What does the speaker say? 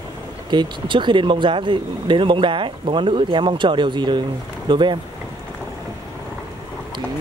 Cái trước khi đến bóng đá thì đến bóng đá ấy, bóng đá nữ thì em mong chờ điều gì đối với em?